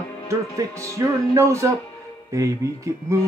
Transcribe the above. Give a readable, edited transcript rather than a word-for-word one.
Doctor, fix your nose up. Baby, get moving.